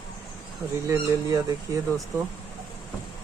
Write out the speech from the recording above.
Relay ले लिया देखिए दोस्तों।